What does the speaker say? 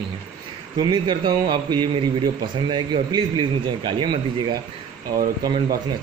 है। तो उम्मीद करता हूँ आपको ये मेरी वीडियो पसंद आएगी और प्लीज़ प्लीज़ मुझे गालियाँ मत दीजिएगा और कमेंट बॉक्स में।